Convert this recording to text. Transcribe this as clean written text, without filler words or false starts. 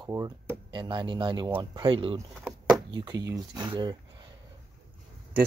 Accord and 1991 Prelude, you could use either this.